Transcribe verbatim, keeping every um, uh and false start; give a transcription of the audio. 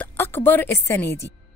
أكبر السنة دي.